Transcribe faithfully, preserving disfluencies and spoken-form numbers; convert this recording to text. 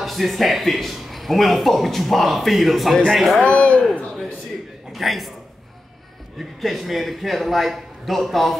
It's just catfish. And we don't fuck with you bottom feeders. I'm gangster. I'm gangster. You can catch me in the Cadillac, ducked off.